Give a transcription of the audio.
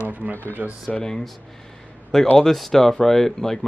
I don't know if I'm gonna have to adjust settings. Like all this stuff, right? Like